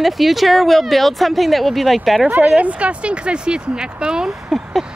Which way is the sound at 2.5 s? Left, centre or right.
Right.